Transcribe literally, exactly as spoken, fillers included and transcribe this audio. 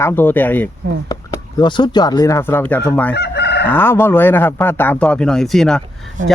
ามตัวแตกอีก อืม ถือว่าสุดยอดเลยนะครับสำหรับอาจารย์สมหมายอ้าวมารวยนะครับพาตามต่อพี่น้อง FC นะ